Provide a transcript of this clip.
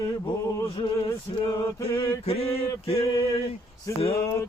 Боже, святий кріпкий, святий.